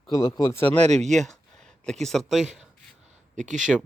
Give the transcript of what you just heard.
Колекціонерів є такі сорти, які ще.